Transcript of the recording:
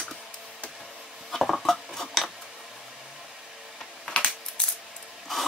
(no speech)